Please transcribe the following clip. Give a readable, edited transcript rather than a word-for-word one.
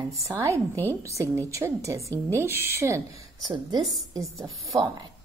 Side name, signature, designation. So this is the format.